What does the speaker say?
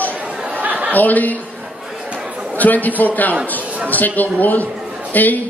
Only 24 counts. The second wall, A.